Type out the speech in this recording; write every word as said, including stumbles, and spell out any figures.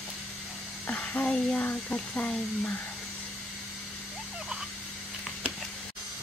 おはようございます。